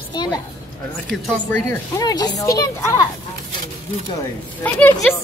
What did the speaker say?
Stand up. I can talk right here. I know, just stand up. You guys. I know, just.